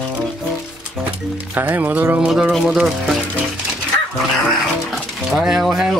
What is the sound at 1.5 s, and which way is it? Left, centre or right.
Speech, right.